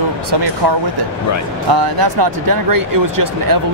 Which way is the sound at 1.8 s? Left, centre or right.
Right.